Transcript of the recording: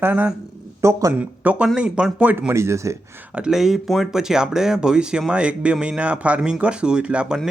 Token, token નહીં પણ point મળી જશે. એટલે એ પોઈન્ટ પછી આપણે ભવિષ્યમાં 1-2 મહિના ફાર્મિંગ કરશું એટલે આપણને.